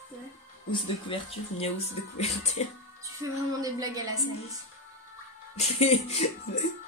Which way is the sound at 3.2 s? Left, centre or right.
Centre.